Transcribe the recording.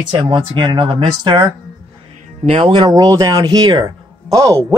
And once again, another Mister. Now we're going to roll down here. Oh,